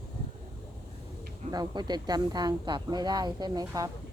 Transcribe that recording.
เราก็จะจำทางกลับไม่ได้ใช่ไหมครับ